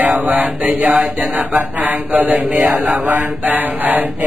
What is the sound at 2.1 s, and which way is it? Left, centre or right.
Mantra, right.